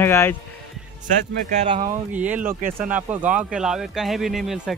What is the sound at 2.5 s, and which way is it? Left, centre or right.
Speech, right.